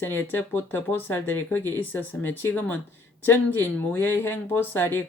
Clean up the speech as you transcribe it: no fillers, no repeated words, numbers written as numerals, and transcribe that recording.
옛적부터 보살들이 거기 있었으며 지금은 정진 무예행 보살이.